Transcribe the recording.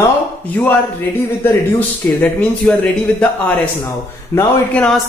Now you are ready with the reduced scale. That means you are ready with the RS now. Now it can ask